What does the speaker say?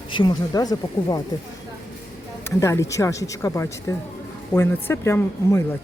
Що можна, да, запакувати. Далі чашечка, бачите. Ой, ну це прям мила.